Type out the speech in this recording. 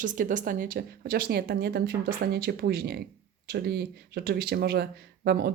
Wszystkie dostaniecie, chociaż nie, ten jeden film dostaniecie później, czyli rzeczywiście może Wam